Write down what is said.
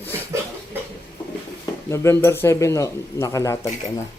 November 7, no, nakalatag ka na.